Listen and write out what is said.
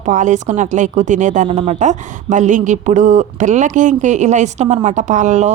పాలు వేసుకుని అట్లా ఎక్కువ తినేదాన్ని అనమాట. మళ్ళీ ఇంక ఇప్పుడు పిల్లలకి ఇంక ఇలా ఇష్టం అనమాట పాలల్లో.